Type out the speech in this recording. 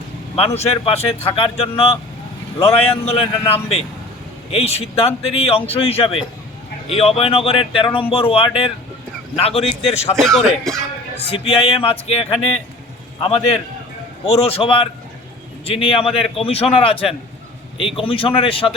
মানুষের পাশে থাকার জন্য লড়াই আন্দোলনে নামবে। এই সিদ্ধান্তেরই অংশ হিসাবে এই অভয়নগরের 13 নম্বর ওয়ার্ডের নাগরিকদের সাথে করে সিপিআইএম আজকে এখানে আমাদের পৌরসভার যিনি আমাদের কমিশনার আছেন, এই কমিশনারের সাথে।